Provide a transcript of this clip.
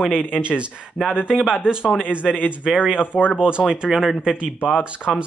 Inches. Now, the thing about this phone is that it's very affordable. It's only 350 bucks, comes